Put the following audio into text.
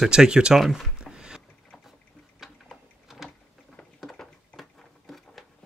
So take your time.